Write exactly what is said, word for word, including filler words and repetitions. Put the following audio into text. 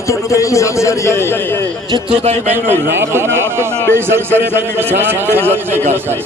बेइज्जत करिए, जित्थों ताईं मैनू रब ना बेइज्जत करे, मैनू इंसान बेइज्जत नहीं कर सकदा।